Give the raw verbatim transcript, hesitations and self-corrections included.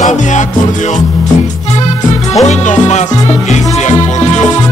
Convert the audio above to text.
Mi acordeón. Hoy nomás ese acordeón.